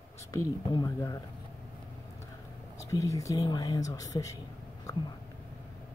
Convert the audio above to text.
Speedy, oh my god. Speedy, you're getting my hands all fishy. Come on.